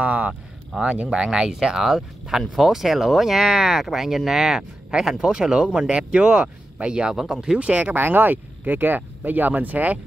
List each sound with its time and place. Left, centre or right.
0.0 s speech: right
1.1 s speech: centre
7.5 s speech: right
7.9 s speech: right